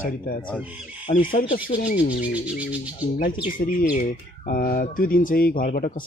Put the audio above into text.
सरिता चाहिँ। अनि सरिता सोरेनलाई चाहिँ त्यसरी त्यो दिन चाहिँ घरबाट कसरी?